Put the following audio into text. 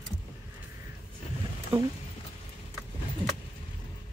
Oh.